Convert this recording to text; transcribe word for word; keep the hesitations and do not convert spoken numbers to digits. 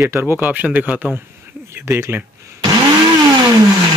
ये टर्बो का ऑप्शन दिखाता हूँ, ये देख लें।